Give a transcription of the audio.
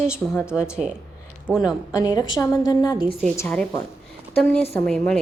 મહત્વ છે. પૂનમ અને રક્ષાબંધનના દિવસે જ્યારે પણ તમને સમય મળે.